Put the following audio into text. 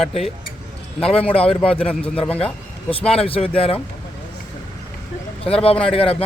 Party 43 ఆవిర్భావ దినోత్సవం సందర్భంగా ఉస్మానియా విశ్వవిద్యాలయం చంద్రబాబు నాయుడు గారి.